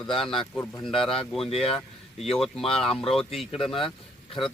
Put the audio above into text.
Nagpur, Bhandara, Gondia, Yavatmal, Amravati इकडं ना खरं.